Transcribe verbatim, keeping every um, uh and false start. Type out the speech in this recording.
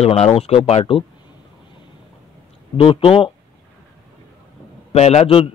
बना रहा हूँ उसका पार्ट टू। दोस्तों पहला जो।